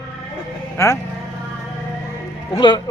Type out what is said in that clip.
ஆ, உங்களை.